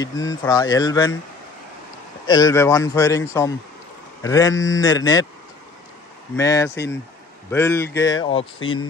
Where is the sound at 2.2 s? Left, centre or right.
Centre.